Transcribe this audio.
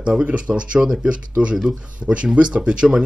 На выигрыш, потому что черные пешки тоже идут очень быстро, причем они